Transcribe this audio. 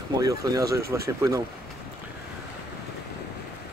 Moi ochroniarze już właśnie płyną.